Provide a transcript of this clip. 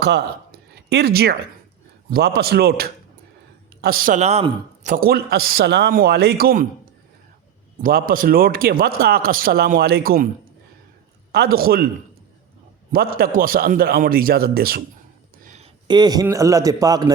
آکھا، ارجع، واپس لوٹ، السلام، فقل السلام علیکم، واپس لوٹ کے وت آکھ السلام علیکم، ادخل، وت تیکوں اساں اندر آوݨ دی اجازت ݙیسوں۔ اے ہن اللہ دے پاک۔